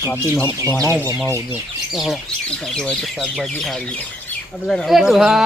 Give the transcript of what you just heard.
ભમાવું ભમાવું જો. જો તો શાકભાજી સારી. આ પેલા.